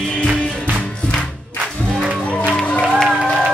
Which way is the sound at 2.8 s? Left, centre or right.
Centre.